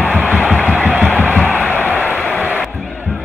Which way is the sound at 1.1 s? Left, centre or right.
Left.